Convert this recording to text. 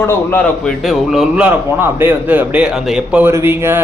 உள்ளார போயிட்டு உள்ளார போனால் அப்படியே வந்து அப்படியே அந்த எப்போ வருவீங்க.